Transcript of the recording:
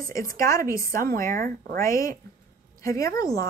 It's got to be somewhere, right? Have you ever lost?